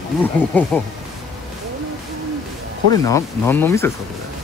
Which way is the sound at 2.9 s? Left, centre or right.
Centre.